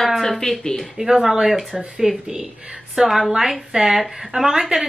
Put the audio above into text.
Up to 50. It goes all the way up to 50. So I like that. I like that.